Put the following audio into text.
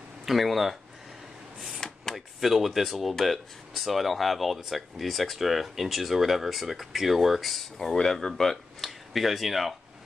I may want to like fiddle with this a little bit so I don't have all these extra inches or whatever, so the computer works or whatever, but because, you know,